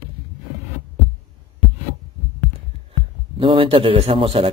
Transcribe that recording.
Nuevamente regresamos a la